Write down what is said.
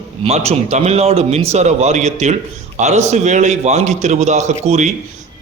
மற்றும் தமிழ்நாடு மின்சார வாரியத்தில் அரசு வேலை வாங்கித் தருவதாக கூறி.